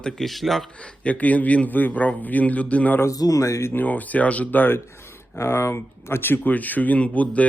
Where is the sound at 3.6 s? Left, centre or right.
Left.